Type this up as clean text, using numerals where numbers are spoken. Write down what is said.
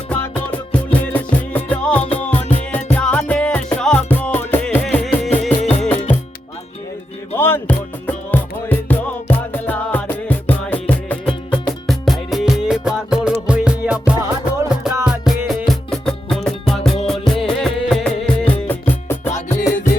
পাগল কুলের শিরোমণি জানে সকলে, পাগলের জীবন ধন্য হইল পাগলারে পাইলে। আরে পাগল হইয়া পাগল ডাকে কোন পাগলে, পাগলের।